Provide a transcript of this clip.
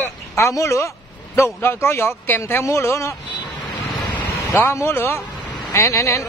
À, múa lửa. Đủ rồi, có vỏ kèm theo múa lửa nữa. Đó, múa lửa. En.